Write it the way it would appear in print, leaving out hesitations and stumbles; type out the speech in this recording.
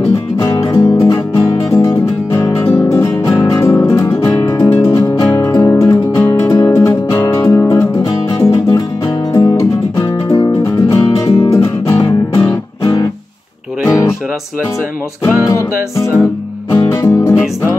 Który już raz lecę Moskwa, Odessa i znowu.